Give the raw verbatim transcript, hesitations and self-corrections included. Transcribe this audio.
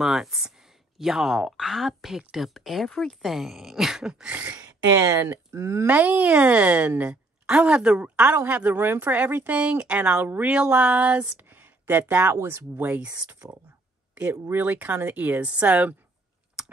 Months. Y'all, I picked up everything. And man, I don't have the I don't have the room for everything. And I realized that that was wasteful. It really kind of is. So